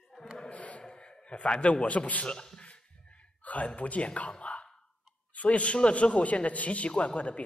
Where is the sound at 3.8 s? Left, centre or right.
Left.